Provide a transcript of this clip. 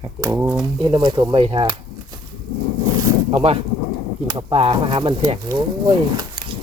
ครับผม นี่ทำไมสมใบทา เอามา กินข้าวปลามาหามันแทงโอ้ย